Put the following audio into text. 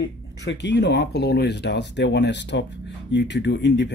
Tricky, you know, Apple always does. They want to stop you to do independent.